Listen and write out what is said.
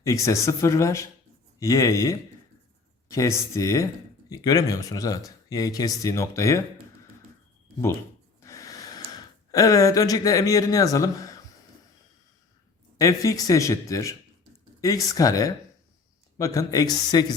X'e 0 ver. Y'yi kestiği, göremiyor musunuz? Evet. Y'yi kestiği noktayı bul. Evet, öncelikle m yerine yazalım. Fx eşittir x kare. Bakın eksi 8.